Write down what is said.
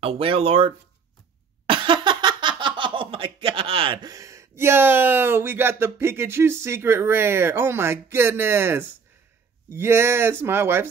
A Wailord. Oh my god. Yo, we got the Pikachu secret rare. Oh my goodness. Yes, my wife's